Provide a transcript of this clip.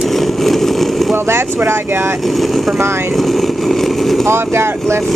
Well, that's what I got for mine. All I've got left